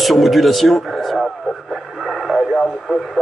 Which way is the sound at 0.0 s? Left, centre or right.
Centre.